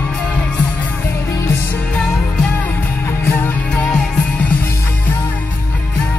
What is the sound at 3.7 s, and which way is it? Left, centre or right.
Music, centre.